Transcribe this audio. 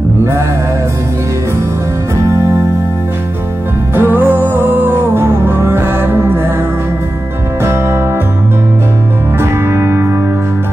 Alive in you. Go riding down.